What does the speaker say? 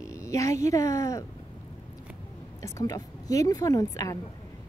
Ja, jeder, es kommt auf jeden von uns an.